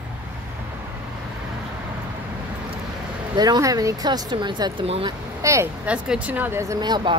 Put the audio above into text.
They don't have any customers at the moment. Hey, that's good to know there's a mailbox.